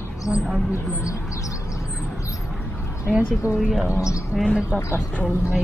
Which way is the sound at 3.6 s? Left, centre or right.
Centre.